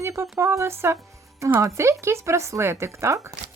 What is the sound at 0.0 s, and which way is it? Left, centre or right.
Speech, right.